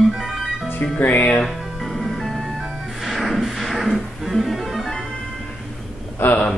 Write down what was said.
2 gram.